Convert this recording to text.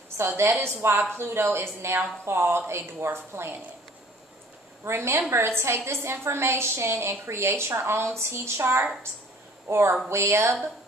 So that is why Pluto is now called a dwarf planet. Remember, take this information and create your own TeeChart or web.